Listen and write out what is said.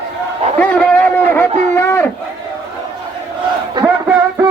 বীর বাঙালির হাতিয়ার।